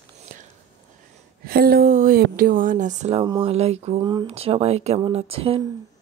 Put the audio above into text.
Hello everyone, আসসালামু আলাইকুম। সবাই কেমন আছেন?